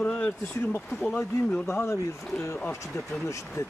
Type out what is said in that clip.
Ertesi gün baktık olay duymuyor. Daha da bir artçı depremler şiddeti.